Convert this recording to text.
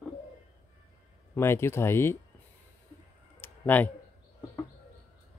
Mai chiếu thủy. Đây.